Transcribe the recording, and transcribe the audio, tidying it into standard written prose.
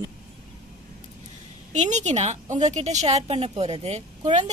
இன்னைக்கு நான் உங்ககிட்ட ஷேர் பண்ண போறது குழந்தை.